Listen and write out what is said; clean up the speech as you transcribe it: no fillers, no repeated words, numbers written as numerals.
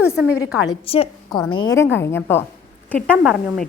ദിവസം ഇവർ കളിച്ച് കുറേ നേരം കഴിഞ്ഞപ്പോൾ കിട്ടൻ പറഞ്ഞു.